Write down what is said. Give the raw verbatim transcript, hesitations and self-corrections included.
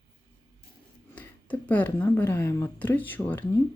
Тепер набираємо три чорні.